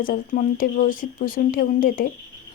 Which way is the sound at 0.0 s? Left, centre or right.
Left.